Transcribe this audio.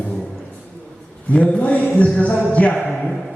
Ні одної не сказав дякую.